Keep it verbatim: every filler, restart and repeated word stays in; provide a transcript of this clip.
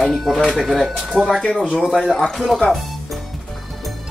に答えてくれ。ここだけの状態で開くのか。